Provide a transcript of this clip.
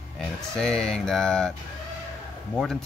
And it's saying that more than